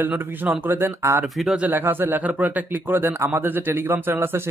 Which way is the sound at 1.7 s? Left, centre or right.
Right.